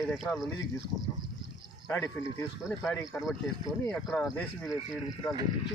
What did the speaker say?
5 ఎకరాలు లీజుకి తీసుకుంటాం. ప్యాడీ ఫీల్డ్కి తీసుకొని ప్యాడీ కన్వర్ట్ చేసుకొని అక్కడ దేశీ సీడ్ విత్తనాలు తెప్పించి.